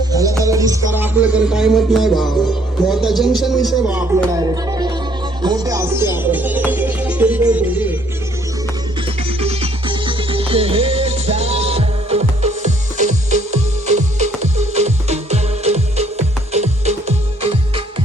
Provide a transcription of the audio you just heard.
त्याला त्याला डिस करा, आपल्याकडे टाइमच नाही भाव. मोठा जंक्शन विषय भाव आपला, डायरेक्ट मोठे असते आपण. किरकोळ थोडी.